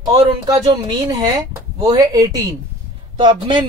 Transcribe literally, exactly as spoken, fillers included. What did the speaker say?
और उनका जो मीन है वो है अठारह। तो अब मैं।